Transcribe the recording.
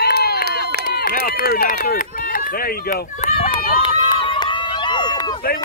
Now through, now through. There you go. Stay.